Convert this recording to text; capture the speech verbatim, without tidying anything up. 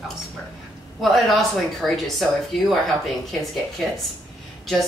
elsewhere. Well, it also encourages, so if you are helping kids get kits, just